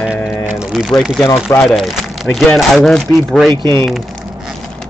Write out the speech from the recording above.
We break again on Friday. And again, I won't be breaking.